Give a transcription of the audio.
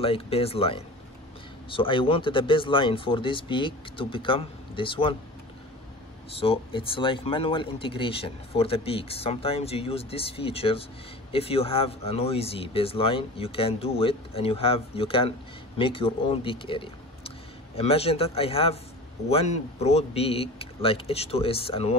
Like baseline. So I want the baseline for this peak to become this one. So it's like manual integration for the peaks. Sometimes you use these features. If you have a noisy baseline, you can do it, and you can make your own peak area. Imagine that I have one broad peak like H2S and